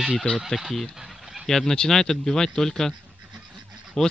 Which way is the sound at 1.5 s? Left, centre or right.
Centre.